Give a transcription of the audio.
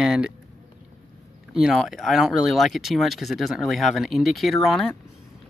And, you know, I don't really like it too much because it doesn't really have an indicator on it.